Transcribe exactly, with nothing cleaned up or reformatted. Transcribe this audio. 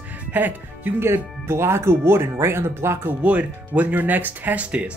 Heck, you can get a block of wood and write on the block of wood when your next test is.